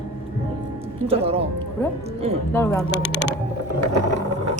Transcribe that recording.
진짜 달아. 그래? 응. 나는 왜 안 달아?